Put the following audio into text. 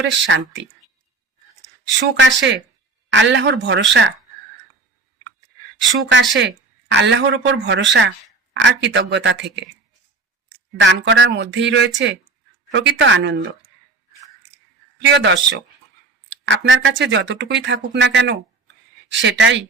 শান্তি। সুখ আসে আল্লাহর ভরসা, সুখ আসে আল্লাহর ওপর ভরসা আর কৃতজ্ঞতা থেকে। দান করার মধ্যেই রয়েছে প্রকৃত আনন্দ। প্রিয় দর্শক, আপনার কাছে যতটুকুই থাকুক না কেন, সেটাই।